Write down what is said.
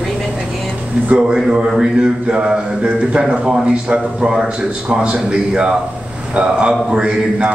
Agreement again? You go into a renewed, depending upon these type of products, it's constantly upgraded. Now.